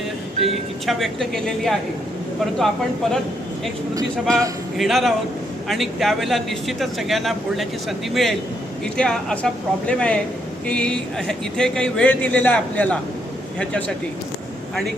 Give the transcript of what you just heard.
ते इच्छा व्यक्त केलेली आहे, परंतु आपण परत एक स्मृतीसभा घेणार आहोत आणि त्यावेळेला निश्चितच सगळ्यांना बोलण्याची संधी मिळेल. इथे असा प्रॉब्लेम आहे की इथे काही वेळ दिलेला आहे आपल्याला ह्याच्यासाठी आणि.